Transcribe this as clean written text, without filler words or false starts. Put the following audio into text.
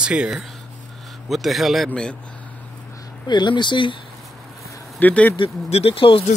Here, what the hell that meant? Wait, let me see. Did they close this?